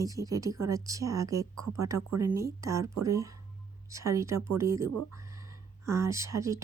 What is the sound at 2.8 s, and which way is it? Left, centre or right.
Speech, right.